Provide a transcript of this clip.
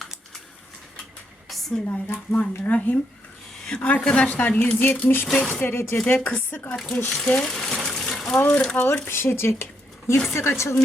Bismillahirrahmanirrahim. Arkadaşlar 175 derecede kısık ateşte ağır ağır pişecek. Yüksek açılmaya.